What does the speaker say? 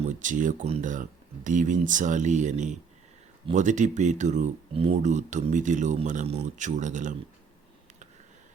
చేయకుండా దీవించాలి అని మొదటి పేతురు 3:9లో మనము చూడగలం.